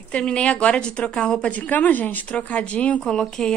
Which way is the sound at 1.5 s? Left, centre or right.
Left.